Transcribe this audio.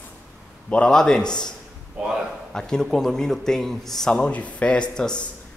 Bora lá, Denis? Bora! Aqui no condomínio tem salão de festas,